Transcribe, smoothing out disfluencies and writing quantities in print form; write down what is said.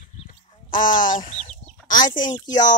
I think y'all.